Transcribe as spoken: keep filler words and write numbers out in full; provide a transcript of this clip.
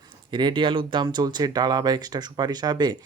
Ready আলুর দাম চলছে ডালা বা এক্সট্রা সুপার হিসাবে।